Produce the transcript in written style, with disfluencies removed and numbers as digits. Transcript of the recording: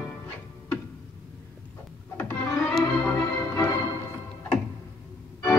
(no speech)